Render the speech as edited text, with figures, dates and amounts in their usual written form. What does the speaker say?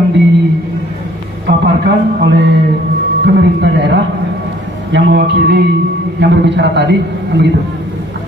Dipaparkan oleh pemerintah daerah yang mewakili yang berbicara tadi, kan begitu.